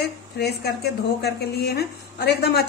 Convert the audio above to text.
Fresh करके धो करके लिए हैं और एकदम।